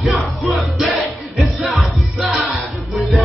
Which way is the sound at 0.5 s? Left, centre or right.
Centre.